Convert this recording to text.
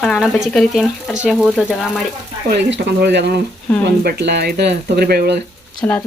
ನಾನು ಬಜ್ಜಿ ಕರಿತೀನಿ. ಅರ್ಶಿ ಹೋದ್ಲು ಜಗಳ ಮಾಡಿ. ಹೋಳಿಗೆ ಇಷ್ಟಕ್ಕೊಂದು ಹೋಳಿಗೆ ಅದ ನೋಡು. ಒಂದು ಬಟ್ಲ ಇದು ತೊಗರಿ ಬೇಳೆ ಒಳಗೆ. ಚಲೋ.